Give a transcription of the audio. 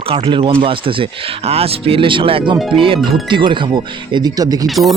কাঁঠালের গন্ধ আসতেছে। আজ পেলে শালা একদম পেট ভর্তি করে খাবো। এদিকটা দেখি তো।